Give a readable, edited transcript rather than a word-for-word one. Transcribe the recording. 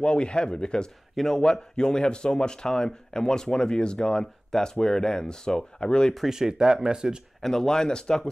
While we have it, because you know what? You only have so much time, and once one of you is gone, that's where it ends. So I really appreciate that message. And the line that stuck with